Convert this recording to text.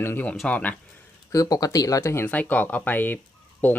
หนึ่งที่ผมชอบนะ คือปกติเราจะเห็นไส้กรอกเอาไปปรุง